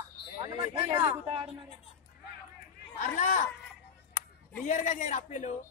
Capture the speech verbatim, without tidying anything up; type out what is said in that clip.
Clear గా చేయరు appeal.